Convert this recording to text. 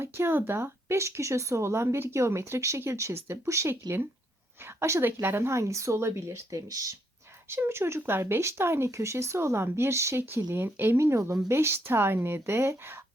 Kağıda 5 köşesi olan bir geometrik şekil çizdi. Bu şeklin aşağıdakilerden hangisi olabilir demiş. Şimdi çocuklar 5 tane köşesi olan bir şekilin emin olun 5 tane de